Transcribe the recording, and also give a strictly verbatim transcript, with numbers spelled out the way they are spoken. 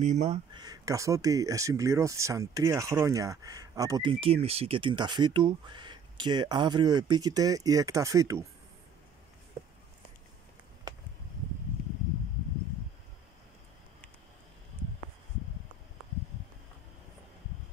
Νήμα, καθότι συμπληρώθησαν τρία χρόνια από την κοίμηση και την ταφή του και αύριο επίκειται η εκταφή του.